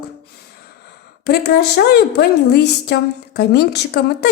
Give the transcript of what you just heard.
Прикрашаю пень листям, камінчиками та